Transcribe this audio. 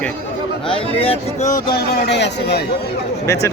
ভাই লিয়াচ্ছি তো 10-12টাই আছে ভাই। বেচেন।